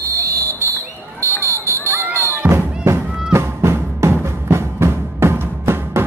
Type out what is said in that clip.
(no speech)